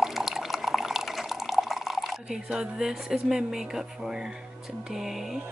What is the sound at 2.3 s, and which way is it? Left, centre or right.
Speech, centre.